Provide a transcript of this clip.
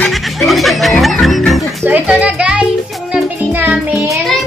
So, ito na guys, yung nabili namin.